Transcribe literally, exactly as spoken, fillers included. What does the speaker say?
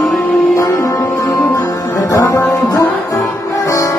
Nagpapahiwatig na.